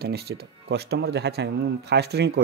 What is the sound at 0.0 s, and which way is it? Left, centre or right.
Speech, right.